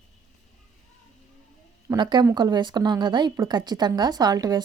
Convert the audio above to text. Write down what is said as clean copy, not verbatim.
మునక్కాయ ముక్కలు వేసుకున్నాం కదా, ఇప్పుడు ఖచ్చితంగా సాల్ట్.